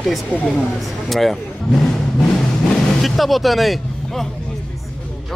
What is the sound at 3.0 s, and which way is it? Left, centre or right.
Speech, centre.